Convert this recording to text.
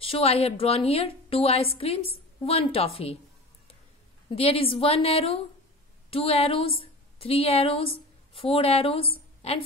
So I have drawn here 2 ice creams, 1 toffee. There is 1 arrow, 2 arrows, 3 arrows, 4 arrows and